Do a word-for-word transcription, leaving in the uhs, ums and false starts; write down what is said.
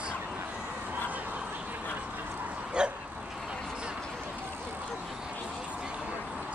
(no speech)